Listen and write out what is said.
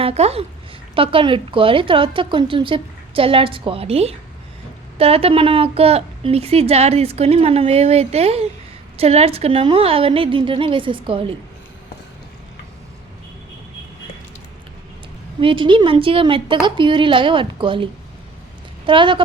పక్కన పెట్టుకోవాలి. తర్వాత కొంచెం సేపు చల్లార్చుకోవాలి. తర్వాత మనం ఒక మిక్సీ జార్ తీసుకొని మనం ఏవైతే చల్లార్చుకున్నామో అవన్నీ దీంట్లోనే వేసేసుకోవాలి. వీటిని మంచిగా మెత్తగా ప్యూరీలాగా పట్టుకోవాలి. తర్వాత ఒక